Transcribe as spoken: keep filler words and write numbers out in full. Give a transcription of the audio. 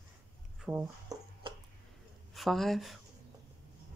four, five.